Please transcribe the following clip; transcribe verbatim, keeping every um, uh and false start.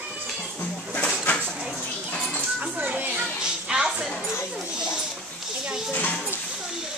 I'm gonna win. Allison. I got good.